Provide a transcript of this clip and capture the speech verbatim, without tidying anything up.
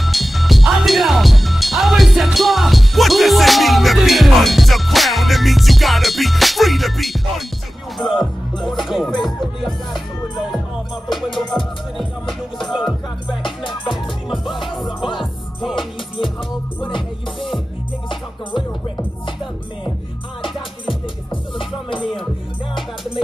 Underground! А вы все кто? What does it mean to be underground? It means you gotta be free to be underground. Let's go. Face fully, I got two of those. Arm out the window of the city, I maneuver slow. Cock back, snap back, see my bust through the bus. Damn, easy and ho, where the hell you been? Niggas talking real reckless, stunt man. I adopted these niggas, Philip Drummond them. Now I'm about to make.